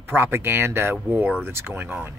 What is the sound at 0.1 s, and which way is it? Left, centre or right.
Speech, right.